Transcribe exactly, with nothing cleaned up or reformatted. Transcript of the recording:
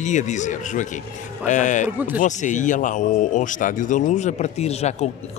Ia dizer, Joaquim, uh, você ia lá ao, ao Estádio da Luz a partir já com,